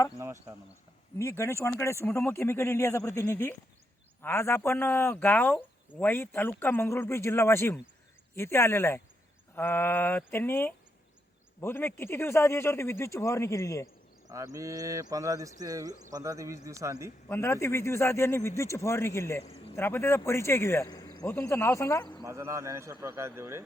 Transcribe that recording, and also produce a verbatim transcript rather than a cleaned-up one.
नमस्कार नमस्कार. मी Ganesh Wankhede, Sumitomo chemical इंडियाचा प्रतिनिधी. आज आपण अ, गाव वाई, तालुका मंगरुळपीर, जिल्हा वाशिम येथे आलेला आहे. अ, त्यांनी भाऊ, तुम्ही किती दिवसाआधी याच्यावरती विद्युतची फवारणी केलेली आहे? आम्ही पंधरा दिवस ते पंधरा ते वीस दिवसाआधी. पंधरा ते वीस दिवसाआधी यांनी विद्युतची फवारणी केलेली आहे. तर आपण त्याचा परिचय घेऊया. भाऊ, तुमचं नाव सांगा. माझं नाव ज्ञानेश्वर प्रकाश देवळे.